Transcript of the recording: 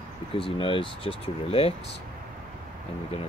Because he knows just to relax, and we're going to